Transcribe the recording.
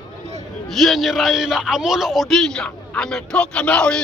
Yenye Raila Amolo Odinga ametoka nao.